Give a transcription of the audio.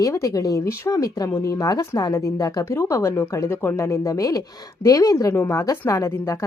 ದೇವತೆಗಳೇ, ವಿಶ್ವಾಮಿತ್ರ ಮುನಿ ಮಾಘಸ್ನಾನದಿಂದ ಕಪಿರೂಪವನ್ನು ಕಳೆದುಕೊಂಡನೆಂದ ಮೇಲೆ ದೇವೇಂದ್ರನು ಮಾಘಸ್ನಾನದಿಂದ.